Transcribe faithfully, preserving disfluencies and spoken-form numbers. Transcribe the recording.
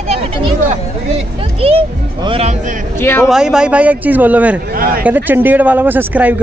ओ भाई भाई भाई एक चीज बोलो फिर, कहते चंडीगढ़ वालों को सब्सक्राइब।